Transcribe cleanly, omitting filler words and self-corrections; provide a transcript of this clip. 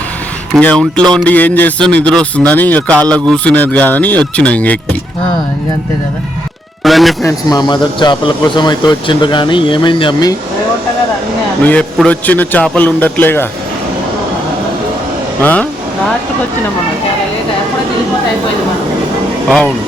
ఇంకా ఇంట్లో ఉండి ఏం చేస్తే నిద్ర వస్తుందని ఇంకా కాళ్ళ కూర్చునేది కాదని వచ్చిన ఇంక ఎక్కి. ఇక అంతే కదా. చూడండి ఫ్రెండ్స్, మా మదర్ చేపల కోసం అయితే వచ్చిండ్రు. కానీ ఏమైంది అమ్మి? ఏముంటా కదా అన్నీ. నువ్వు ఎప్పుడు వచ్చిన చేపలు ఉండట్లేగా. ఆ? లాస్ట్కి వచ్చినాం మనం, చాలా లేట్. ఎప్పుడో దిగిపోతే అయిపోయింది మనం. అవును.